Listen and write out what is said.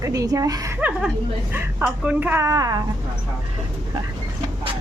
ก็ดีใช่ไหม ขอบคุณค่ะ ครับ